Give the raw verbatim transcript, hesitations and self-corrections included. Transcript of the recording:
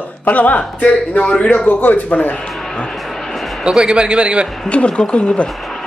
பண்ணலாமா? சரி, இந்த ஒரு வீடியோ கொக்கோ வச்சு பண்ணுங்க. கொக்கோ இங்க பாரு, இங்க பாரு, இங்க பாரு, இங்க பாரு, கொக்கோ இங்க பாரு.